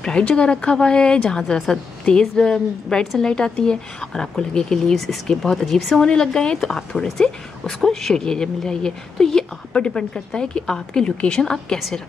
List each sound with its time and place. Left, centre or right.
0.2 s a woman's voice: left
4.9 s a woman's voice: centre